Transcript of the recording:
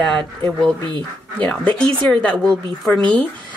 That it will be, you know, the easier that will be for me.